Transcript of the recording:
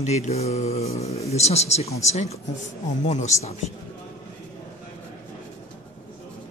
Le 555 en monostable.